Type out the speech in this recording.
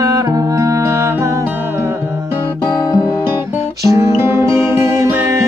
주님의.